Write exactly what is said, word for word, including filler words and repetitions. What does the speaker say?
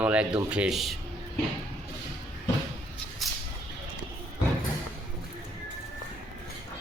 একদম ফ্রেশ।